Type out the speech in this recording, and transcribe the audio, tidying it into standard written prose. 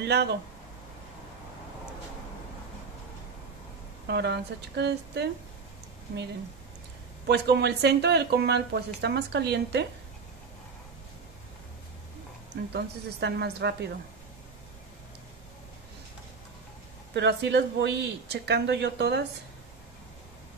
Lado. Ahora vamos a checar este. Miren, pues como el centro del comal pues está más caliente, entonces están más rápido. Pero así las voy checando yo todas.